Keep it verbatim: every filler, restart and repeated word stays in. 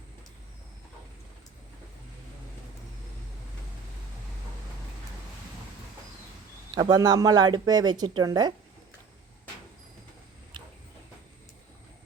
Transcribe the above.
അപ്പം നമ്മൾ അടുപ്പേ വെച്ചിട്ടുണ്ട്.